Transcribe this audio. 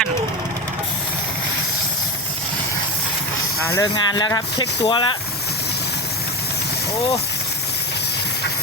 เลิกงานแล้วครับ เช็คตัวแล้ว โอ้